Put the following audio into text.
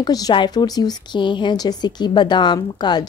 कुछ dry fruits use किए हैं जैसे कि बादाम, काजू।